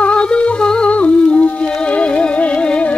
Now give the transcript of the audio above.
함께.